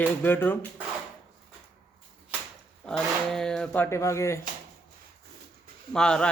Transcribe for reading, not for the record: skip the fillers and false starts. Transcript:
एक बेडरूम आणि पाठीमागे.